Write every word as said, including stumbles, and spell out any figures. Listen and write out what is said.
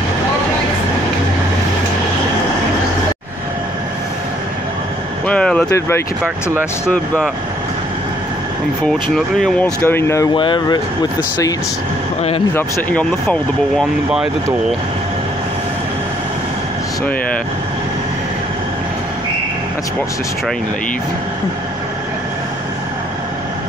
Well, I did make it back to Leicester, but unfortunately I was going nowhere with the seats. I ended up sitting on the foldable one by the door. So yeah, let's watch this train leave.